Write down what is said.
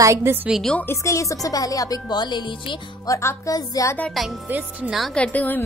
Like this video. इसके लिए सबसे पहले आप एक बॉल ले लीजिए और आपका ज्यादा टाइम वेस्ट ना करते हुए।